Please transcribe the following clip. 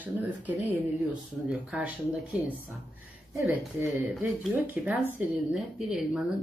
Öfkene yeniliyorsun diyor karşındaki insan. Evet ve diyor ki ben seninle bir elmanın